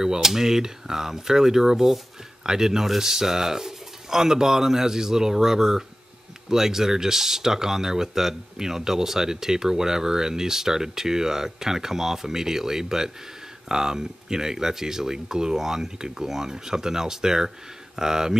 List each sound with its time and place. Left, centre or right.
0.0 s speech: centre